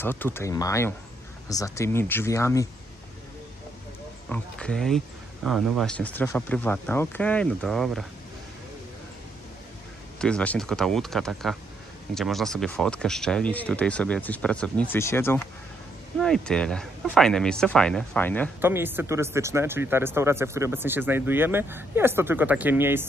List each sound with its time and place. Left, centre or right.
0.0 s speech: centre
4.3 s speech: centre
10.1 s speech: centre
18.6 s speech: centre